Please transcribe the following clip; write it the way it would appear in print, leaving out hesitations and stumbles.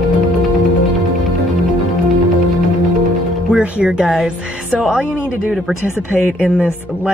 We're here, guys. So all you need to do to participate in this